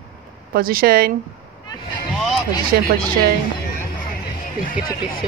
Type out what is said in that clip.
Position. Position, position.